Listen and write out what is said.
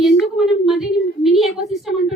ఎందుకు మనం మర్రిని mini eco system?